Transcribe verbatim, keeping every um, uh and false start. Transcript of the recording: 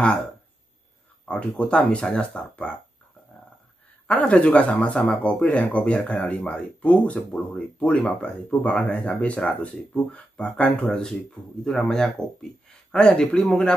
Kalau di kota misalnya Starbucks. Kan ada juga sama-sama kopi yang kopi harganya lima ribu, sepuluh ribu, lima belas ribu, bahkan ada yang sampai seratus ribu, bahkan dua ratus ribu. Itu namanya kopi. Karena yang dibeli mungkin.